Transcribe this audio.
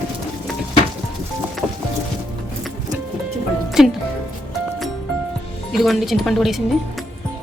ఇదిగోండి చింతపండు కూడా వేసింది.